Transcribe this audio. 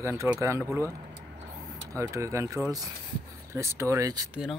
Control කරන්න පුළුවන්. Out controls, storage තියෙනවා.